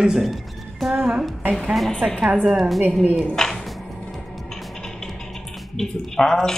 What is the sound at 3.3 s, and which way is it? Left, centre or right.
Speech, centre.